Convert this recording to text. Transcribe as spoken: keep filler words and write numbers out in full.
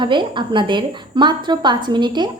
আপনাদের মাত্র পাঁচ মিনিটে।